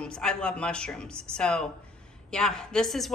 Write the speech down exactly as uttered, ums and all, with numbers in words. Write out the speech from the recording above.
I love mushrooms. So yeah, this is what